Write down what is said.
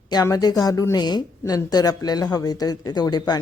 यामध्ये घालू नये, नंतर आपल्याला हवे तर तेवढे पाणी.